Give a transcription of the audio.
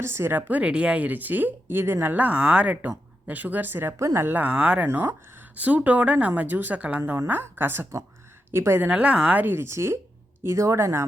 Syrup ready ஆயிருச்சு. இது நல்லா ஆறட்டும். இந்த சுகர் சிரப்பு நல்லா ஆறணும். சூட்டோடு நம்ம ஜூஸை கலந்தோன்னா கசக்கும். இப்போ இது நல்லா ஆறிடுச்சு. இதோட நாம்.